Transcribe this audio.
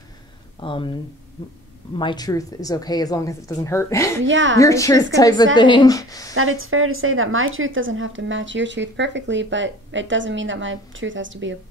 My truth is okay as long as it doesn't hurt your truth type of thing. That it's fair to say that my truth doesn't have to match your truth perfectly, but it doesn't mean that my truth has to be a